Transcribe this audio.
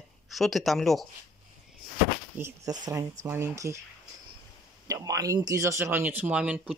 Что ты там, Лех? Их засранец маленький. Да маленький засранец мамин.